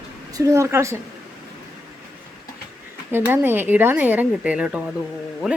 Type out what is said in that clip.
Churidar collection എല്ലാം ഇടാൻ നേരം കിട്ടിയില്ല കേട്ടോ, അതുപോലെ.